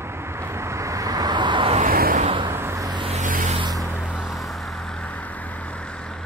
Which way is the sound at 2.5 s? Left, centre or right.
Right.